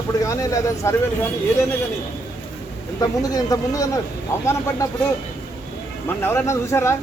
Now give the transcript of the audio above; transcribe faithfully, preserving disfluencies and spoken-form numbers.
ఇప్పుడు కానీ లేదా సర్వేలు కానీ ఏదైనా కానీ ఇంత ముందుకు ఇంత ముందు అవమానం పడినప్పుడు మన ఎవరైనా చూసారా?